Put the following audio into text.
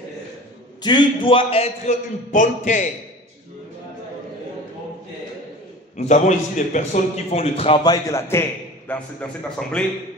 Tu dois être une bonne terre. Nous avons ici des personnes qui font le travail de la terre dans cette assemblée.